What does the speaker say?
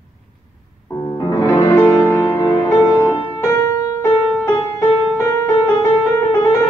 (no speech)